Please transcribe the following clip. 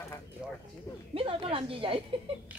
Mít ơi, con làm gì vậy?